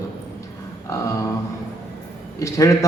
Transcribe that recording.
ಇಷ್ಟು ಹೇಳ್ತಾ.